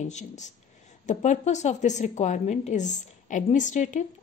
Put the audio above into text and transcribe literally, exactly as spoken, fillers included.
Pensions. The purpose of this requirement is administrative.